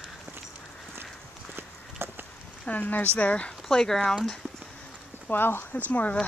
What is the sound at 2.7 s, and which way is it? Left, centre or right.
Speech, left.